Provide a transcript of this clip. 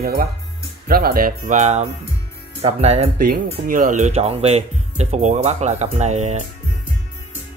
Nha các bác, rất là đẹp. Và cặp này em tuyển cũng như là lựa chọn về để phục vụ các bác là cặp này.